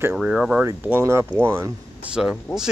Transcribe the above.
Rear. I've already blown up one, so we'll see.